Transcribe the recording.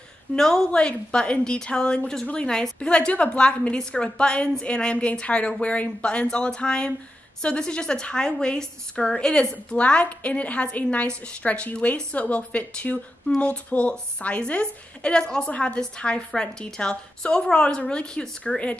No like button detailing, which is really nice because I do have a black midi skirt with buttons and I am getting tired of wearing buttons all the time. So this is just a tie waist skirt. It is black and it has a nice stretchy waist, so it will fit to multiple sizes. It does also have this tie front detail. So overall, it is a really cute skirt and it